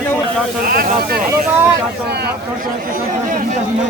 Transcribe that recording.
400 રૂપિયા, 400, 400, 380, 380, 85, 90.